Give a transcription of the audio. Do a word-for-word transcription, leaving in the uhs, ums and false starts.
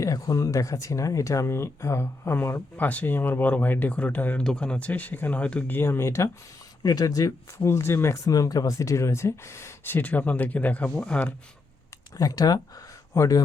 এখন দেখাচ্ছি না, এটা আমি আমার পাশেই আমার বড় ভাইয়ের ডেকোরেটরের দোকান আছে, সেখানে হয়তো গিয়ে আমি এটা এটার যে ফুল যে ম্যাক্সিমাম ক্যাপাসিটি রয়েছে সেটিও আপনাদেরকে দেখাবো। আর একটা অডিও।